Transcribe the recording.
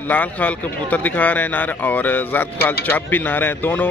लाल खाल कबूतर दिखा रहे हैं नर और जर्द खाल चप भी नर है। दोनों।